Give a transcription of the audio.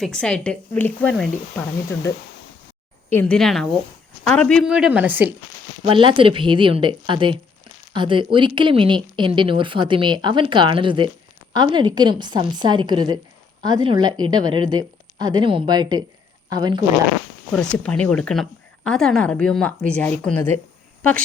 ഫിക്സായിട്ട് വിളിക്കുവാൻ വേണ്ടി പറഞ്ഞിട്ടുണ്ട്. എന്തിനാണാവോ? അറബിയമ്മയുടെ മനസ്സിൽ വല്ലാത്തൊരു ഭീതിയുണ്ട്. അതെ, അത് ഒരിക്കലും ഇനി എന്റെ നൂർ ഫാത്തിമയെ അവൻ കാണരുത്, അവനൊരിക്കലും സംസാരിക്കരുത്, അതിനുള്ള ഇട വരരുത്. അതിനു മുമ്പായിട്ട് അവൻക്കുള്ള കുറച്ച് പണി കൊടുക്കണം. അതാണ് അറബിയമ്മ വിചാരിക്കുന്നത്. പക്ഷേ.